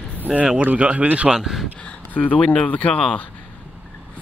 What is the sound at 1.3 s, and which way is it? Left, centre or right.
Speech, centre.